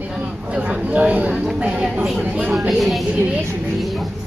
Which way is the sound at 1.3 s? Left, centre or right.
Centre.